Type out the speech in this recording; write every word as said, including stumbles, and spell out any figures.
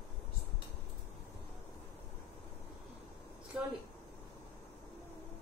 Slowly.